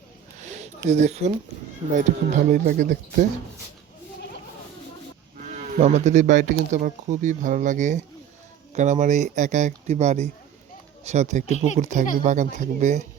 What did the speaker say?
এই দেখুন, বাড়িটা খুব ভালোই লাগে দেখতে। মামাদের এই বাড়িটা কিন্তু আমার খুবই ভালো লাগে, কারণ আমার এই একা একটি বাড়ি, সাথে একটি পুকুর থাকবে, বাগান থাকবে।